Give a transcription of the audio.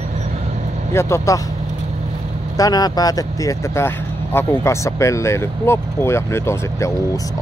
Ja tänään päätettiin, että tää akun kanssa pelleily loppuu ja nyt on sitten uusi.